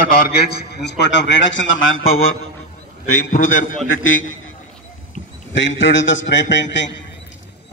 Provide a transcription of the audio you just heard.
Targets in spite of reduction in the manpower, they improve their quality, they introduce the spray painting.